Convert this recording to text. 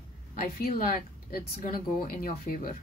I feel like it's gonna go in your favor.